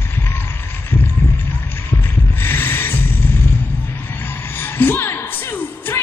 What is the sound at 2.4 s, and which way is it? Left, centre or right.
Music, left.